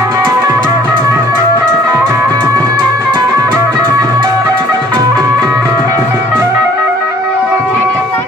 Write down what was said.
(no speech)